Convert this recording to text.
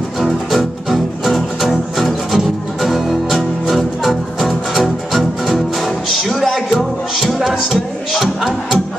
Should I go? Should I stay? Should I?